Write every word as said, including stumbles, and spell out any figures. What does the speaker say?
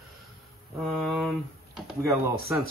Um, we got a little sensor.